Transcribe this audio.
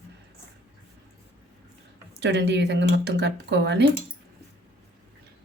చూడండి, ఈ విధంగా మొత్తం కలుపుకోవాలి.